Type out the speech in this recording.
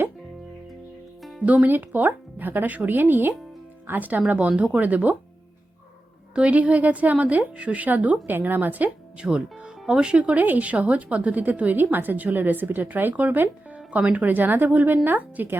2 minute পর ঢাকাটা সরিয়ে নিয়ে আঁচটা আমরা বন্ধ করে দেব। তৈরি হয়ে গেছে আমাদের সুস্বাদু ট্যাংরা মাছের ঝোল। অবশ্যই করে এই সহজ পদ্ধতিতে তৈরি মাছের ঝোলের রেসিপিটা ট্রাই করবেন। কমেন্ট করে জানাতে ভুলবেন না যে।